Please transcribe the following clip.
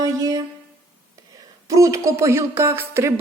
Прудко по гілках стрибає.